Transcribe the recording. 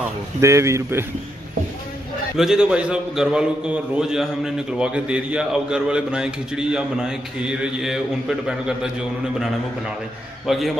दे 20 रुपये। लो जी, तो भाई साहब घर वालों को रोज़ हमने निकलवा के दे दिया। अब घर वाले बनाए खिचड़ी या बनाए खीर, ये उन पे डिपेंड करता है, जो उन्होंने बनाना है वो बना लें। बाकी हम।